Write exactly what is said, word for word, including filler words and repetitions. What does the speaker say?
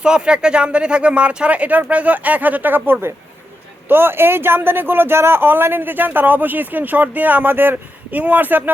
Soft একটা জামদানি থাকবে মার ছাড়া, এটার প্রাইসও এক হাজার টাকা পড়বে। তো এই জামদানিগুলো যারা অনলাইনে নিতে চান, তারা অবশ্যই স্ক্রিনশট দিয়ে আমাদের ইমো হোয়াটসঅ্যাপ।